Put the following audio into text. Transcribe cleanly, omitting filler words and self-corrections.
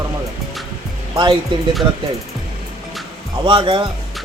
ಮಗ ಬಾಯಿಗೆ ತಿಂಡಿದ್ರತ್ತೇಳಿ. ಅವಾಗ.